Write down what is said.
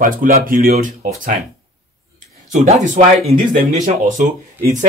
Particular period of time. So that is why in this definition also, it